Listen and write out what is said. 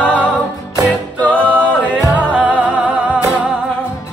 Te torea.